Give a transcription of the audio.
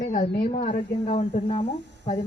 కాదు, మేము ఆరోగ్యంగా ఉంటున్నాము. 10.